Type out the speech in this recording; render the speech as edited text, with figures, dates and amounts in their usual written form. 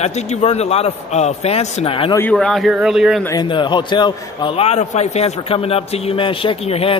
I think you've earned a lot of fans tonight. I know you were out here earlier in the hotel. A lot of fight fans were coming up to you, man, shaking your hand.